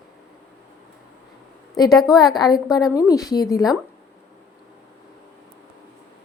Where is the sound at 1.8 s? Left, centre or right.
Centre.